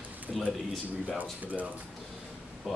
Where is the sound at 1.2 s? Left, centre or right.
Right.